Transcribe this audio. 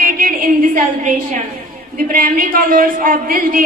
In the celebration. The primary colors of this day.